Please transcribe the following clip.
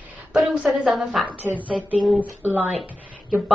But also there's other factors, so things like your